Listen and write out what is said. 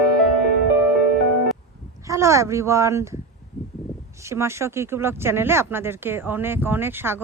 Hello everyone, সীমার শখ YouTube blog চ্যানেলে আপনাদেরকে অনেক অনেক স্বাগত।